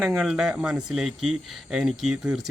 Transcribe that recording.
ജനങ്ങളുടെ മനസ്സിലേക്ക് എനിക്ക് തീർച്ചയായും.